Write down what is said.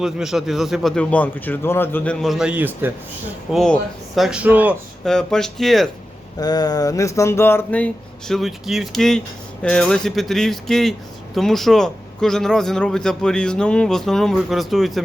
Змішати і засипати в банку. Через 12 годин можна їсти. О, так що паштет нестандартний, шелудьківський, лесіпетрівський, тому що кожен раз він робиться по-різному. В основному використовується.